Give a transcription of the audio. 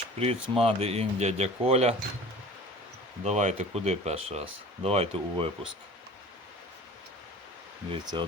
Шприц Made in дядя Коля. Давайте куди перший раз? Давайте у випуск. Дивіться.